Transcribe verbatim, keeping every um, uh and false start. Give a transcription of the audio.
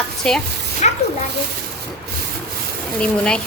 છે. ખાટું લાગે. લીંબુ નાખ્યું.